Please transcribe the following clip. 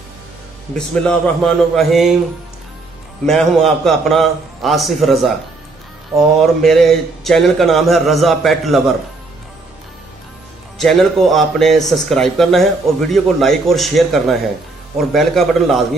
बिस्मिल्लाहिर्रहमानिर्रहीम। मैं हूं आपका अपना आसिफ रज़ा और मेरे चैनल का नाम है रज़ा पेट लवर। चैनल को आपने सब्सक्राइब करना है और वीडियो को लाइक और शेयर करना है और बेल का बटन लाजमी।